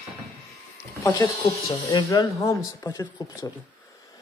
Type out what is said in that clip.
Paket kupça. Evlərin hamısı paket kupçadır.